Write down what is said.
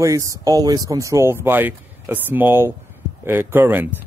Always controlled by a small current.